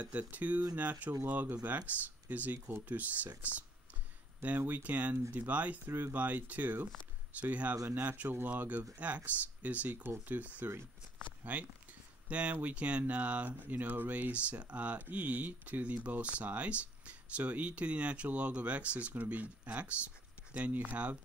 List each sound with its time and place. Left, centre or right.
0.0 s speech: right
5.9 s speech: right
6.1 s speech: right